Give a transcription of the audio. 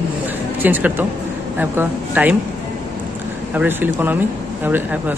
Change करता हूँ। आपका time, average fuel economy,